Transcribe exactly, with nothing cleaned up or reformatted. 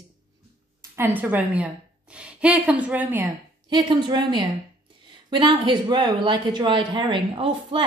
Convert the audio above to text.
Enter Romeo. Here comes Romeo, here comes Romeo. Without his roe, like a dried herring, all flesh.